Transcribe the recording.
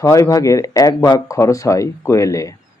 6 ভাগের 1 ভাগ খরচ হয় কোয়েলে।